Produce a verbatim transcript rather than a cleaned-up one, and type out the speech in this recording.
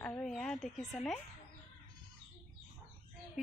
আৰু এয়া দেখিছেনে?